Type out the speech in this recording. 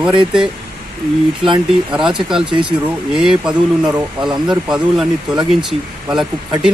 ఎవరైతే ఇట్లాంటి అరాచకాలు చేసిరో, ఏ ఏ పదవులు ఉన్నారో వాళ్ళందరి పదవులన్నీ తొలగించి వాళ్ళకు కఠిన.